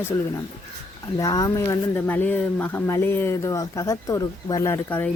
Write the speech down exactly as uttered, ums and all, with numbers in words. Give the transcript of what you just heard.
சொல்லுவேன் நான். அந்த ஆமை வந்து இந்த மலையை மக மலையை ஏதோ தகர்த்த ஒரு வரலாறு கதை.